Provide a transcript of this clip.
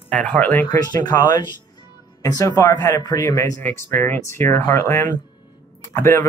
at Heartland Christian College, and so far I've had a pretty amazing experience here at Heartland. I've been able